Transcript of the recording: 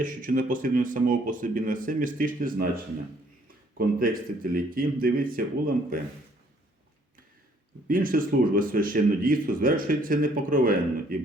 Що чинопослідування самого по собі несе містичне значення. Контекст Телеті дивиться у Лампе. Інша служба священнодійство звершується непокровенно і